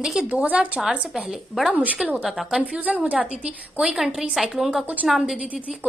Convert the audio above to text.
देखिए 2004 से पहले बड़ा मुश्किल होता था, कंफ्यूजन हो जाती थी, कोई कंट्री साइक्लोन का कुछ नाम दे देती थी,